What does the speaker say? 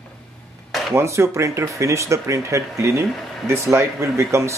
Once your printer finishes the printhead cleaning, this light will become